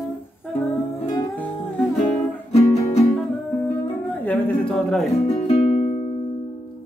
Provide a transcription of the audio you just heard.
Y ya metes ese tono otra vez.